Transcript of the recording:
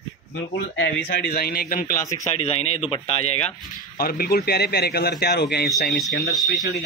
बिल्कुल हैवी सा डिजाइन है, एकदम क्लासिक सा डिजाइन है। ये दुपट्टा आ जाएगा और बिल्कुल प्यारे प्यारे कलर तैयार हो गए हैं इस टाइम इसके अंदर। स्पेशल।